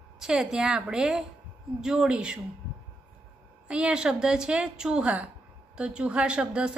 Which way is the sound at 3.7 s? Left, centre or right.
Centre.